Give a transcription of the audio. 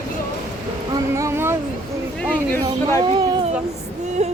Anlamazdın, anlamazdın.